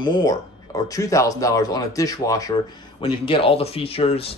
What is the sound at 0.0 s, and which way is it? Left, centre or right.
Speech, centre.